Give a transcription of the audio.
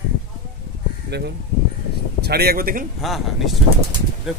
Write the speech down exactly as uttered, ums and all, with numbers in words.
দেখুন, ছাড়ি একবার দেখুন। হ্যাঁ হ্যাঁ নিশ্চয়ই। দেখুন।